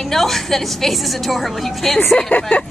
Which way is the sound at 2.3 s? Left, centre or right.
Left.